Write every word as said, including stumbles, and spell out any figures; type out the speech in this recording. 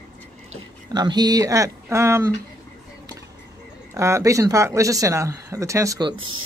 And I'm here at um, uh, Beaton Park Leisure Centre at the tennis courts.